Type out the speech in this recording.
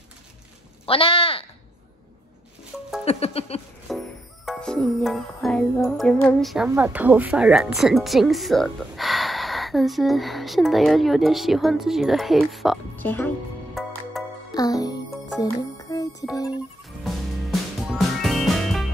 我呢？新年快乐！原本想把头发染成金色的，但是现在又有点喜欢自己的黑发。 Say hi. I didn't cry today.